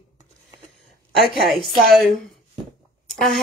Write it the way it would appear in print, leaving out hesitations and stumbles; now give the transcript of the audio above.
Okay, so I